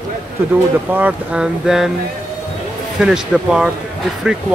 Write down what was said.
To do the part and then finish the part if required.